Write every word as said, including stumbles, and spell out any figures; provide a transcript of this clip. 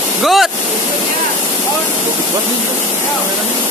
Good.